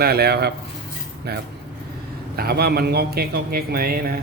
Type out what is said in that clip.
ได้แล้วครับ นะครับ ถามว่ามันงอกแงกงอกแงกไหมนะ